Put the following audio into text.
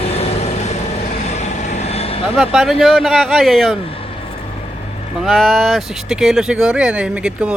Mama, paano nyo nakakaya yon? Mga 60 kilo siguro yan eh, humigit ko.